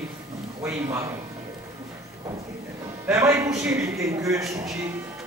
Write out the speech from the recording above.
Uè, ma l'è mai pussibil che incö in stu cit.